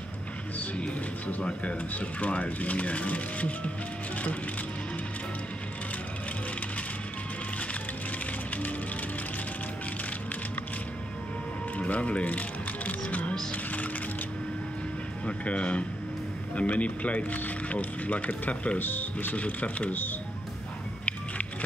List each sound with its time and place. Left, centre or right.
1.4 s speech: left
11.8 s music: left
13.3 s music: centre
15.2 s speech: left
18.8 s speech: left
21.0 s music: left